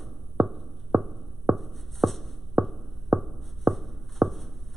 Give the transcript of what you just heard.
(no speech)